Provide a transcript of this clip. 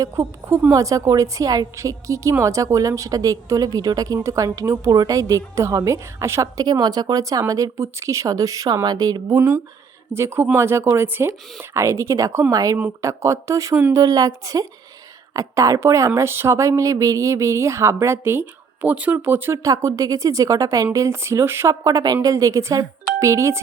খুব খুব মজা করেছি। আর সে কী কী মজা করলাম সেটা দেখতে হলে ভিডিওটা কিন্তু কন্টিনিউ পুরোটাই দেখতে হবে। আর সবথেকে মজা করেছে আমাদের পুচকি সদস্য আমাদের বুনু, যে খুব মজা করেছে। আর এদিকে দেখো মায়ের মুখটা কত সুন্দর লাগছে। আর তারপরে আমরা সবাই মিলে বেরিয়ে বেরিয়ে হাবড়াতেই প্রচুর প্রচুর ঠাকুর দেখেছি, যে কটা প্যান্ডেল ছিল সব কটা প্যান্ডেল দেখেছি। আর বেরিয়েছি।